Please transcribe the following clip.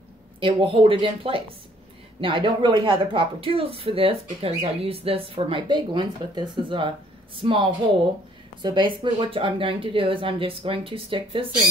It will hold it in place. Now, I don't really have the proper tools for this because I use this for my big ones, but this is a small hole. So basically what I'm going to do is I'm just going to stick this in.